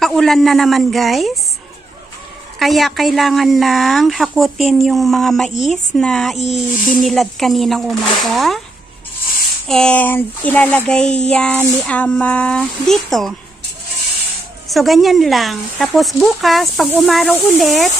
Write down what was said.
Kaulan na naman, guys. Kaya kailangan ng hakutin yung mga mais na ibinilad kaninang umaga. And ilalagay yan ni Ama dito. So, ganyan lang. Tapos bukas, pag umaraw ulit,